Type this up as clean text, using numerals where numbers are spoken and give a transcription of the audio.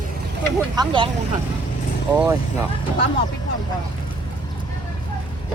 พุ่นพุ่นท้องแดงพุ่นค่ะ โอ้ยเนาะ ปลาหมอปิดพร้อมกัน